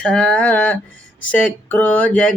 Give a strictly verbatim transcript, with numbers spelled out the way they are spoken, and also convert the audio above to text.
శక్రో.